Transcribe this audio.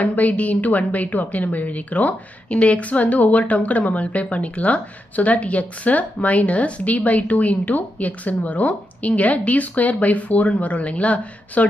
1 by d into 1 by 2 அப்படின்னு நம்ம எழுதிக்கிறோம். இந்த x வந்து ஒவ்வொரு டேர்முக்கும் நம்ம மல்டிப்ளை பண்ணிக்கலாம். So that x minus d by 2 into எக்ஸ்ன்னு வரும். இங்கே D square by 4ன்னு வரும் இல்லைங்களா? ஸோ.